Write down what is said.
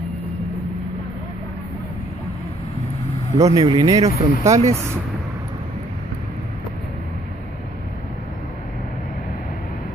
Los neblineros frontales.